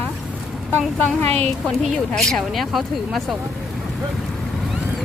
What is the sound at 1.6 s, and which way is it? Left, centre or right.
Speech, centre.